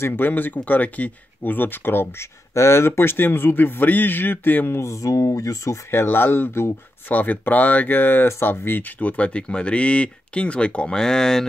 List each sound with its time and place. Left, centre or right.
0.0 s a man's voice: left
2.5 s a man's voice: left
4.7 s speech: left
5.9 s a man's voice: left
7.1 s speech: left; by 11.4 s centre